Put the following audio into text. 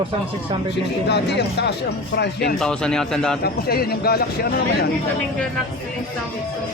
699. Dati, ang taas ang price yan. 10,000 yata dati. Tapos ayun, yung Galaxy, ano naman yan? Kaming Galaxy Samsung.